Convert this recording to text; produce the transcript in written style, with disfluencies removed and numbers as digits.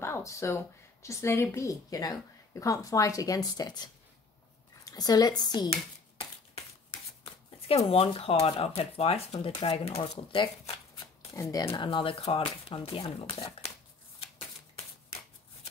About. So just let it be, you know, you can't fight against it. So let's see. Let's get one card of advice from the Dragon Oracle deck and then another card from the Animal deck.